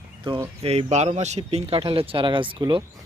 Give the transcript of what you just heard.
তো এই 12 মাসি পিঙ্ক কাঁঠালের চারা গাছগুলো।